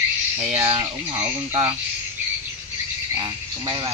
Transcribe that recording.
Thì ủng hộ con. Con bye bye.